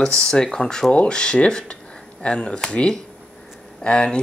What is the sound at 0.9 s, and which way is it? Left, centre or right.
Speech, left.